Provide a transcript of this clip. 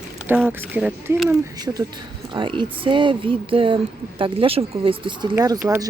Так, з кератином. Що тут? І це від так, для шовковистості, для розгладження.